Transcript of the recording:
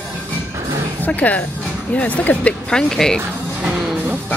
It's like a, yeah, it's like a thick pancake. Love that.